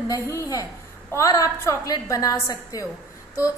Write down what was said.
नहीं है और आप चॉकलेट बना सकते हो। तो।